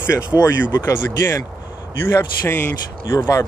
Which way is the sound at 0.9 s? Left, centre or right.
Left.